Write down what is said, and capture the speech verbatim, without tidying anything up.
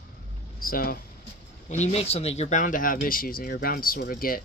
So when you make something, you're bound to have issues, and you're bound to sort of get